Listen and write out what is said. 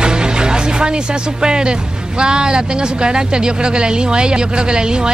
Así Fanny sea súper rara, tenga su carácter, yo creo que la elijo a ella, yo creo que la elijo a